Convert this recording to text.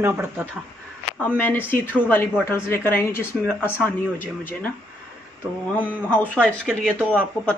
पड़ता था। अब मैंने सी थ्रू वाली बॉटल्स लेकर आई हूँ जिसमें आसानी हो जाए मुझे ना। तो हम हाउस वाइफ्स के लिए तो आपको पता।